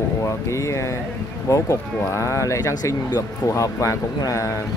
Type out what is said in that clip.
Cái bố cục của lễ Giáng sinh được phù hợp và cũng là.